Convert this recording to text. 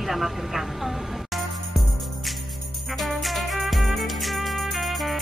Más cercana.